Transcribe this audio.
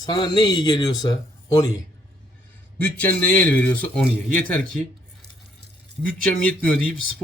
Sana ne iyi geliyorsa onu ye. Bütçen neye el veriyorsa onu ye. Yeter ki bütçem yetmiyor deyip spor